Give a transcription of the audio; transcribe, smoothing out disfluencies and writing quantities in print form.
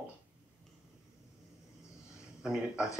I mean, I